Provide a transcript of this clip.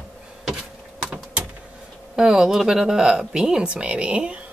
Oh, a little bit of the beans maybe.